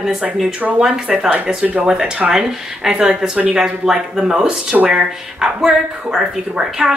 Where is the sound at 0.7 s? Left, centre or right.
Right.